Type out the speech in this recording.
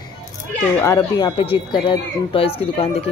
तो आरव भी यहाँ पे जिद कर रहा है टॉयज़ की दुकान देखे।